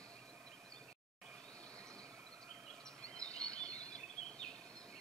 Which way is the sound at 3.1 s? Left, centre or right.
Centre.